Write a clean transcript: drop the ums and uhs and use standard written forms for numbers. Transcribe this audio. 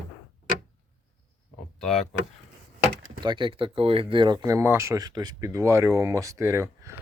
От так от. Так як такових дирок нема, щось хтось підварював, мастирив.